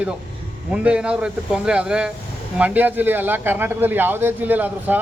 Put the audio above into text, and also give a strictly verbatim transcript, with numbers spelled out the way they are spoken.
ಇದು ಮುಂದೆ ಏನಾದರೂ ರೈತರಿಗೆ ತೊಂದರೆ ಆದರೆ ಮಂಡ್ಯ ಜಿಲ್ಲೆ ಅಲ್ಲ, ಕರ್ನಾಟಕದಲ್ಲಿ ಯಾವುದೇ ಜಿಲ್ಲೆಯಲ್ಲಾದರೂ ಸಹ.